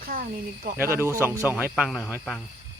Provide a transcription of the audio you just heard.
ข้างนี่นี่เกาะ แล้วก็ดูส่องหอยปังหน่อยหอยปัง